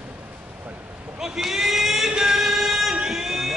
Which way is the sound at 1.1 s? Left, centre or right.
Centre.